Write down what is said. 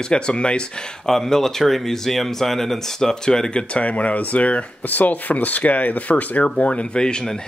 It's got some nice military museums on it and stuff too. I had a good time when I was there. Assault from the Sky, the first airborne invasion in